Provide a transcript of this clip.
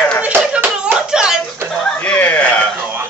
Yeah.